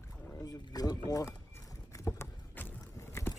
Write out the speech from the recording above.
There's a good one.